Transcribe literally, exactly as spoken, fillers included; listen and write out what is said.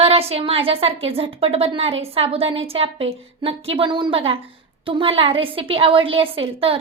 तर असे माझ्यासारखे झटपट बनणारे साबुदाण्याचे आप्पे नक्की बनवून बघा. तुम्हाला रेसिपी आवडली असेल तर.